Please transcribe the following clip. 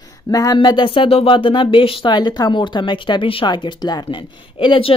Məhəmməd Əsədov adına 5 saylı tam orta məktəbin şagirdlərinin, eləcə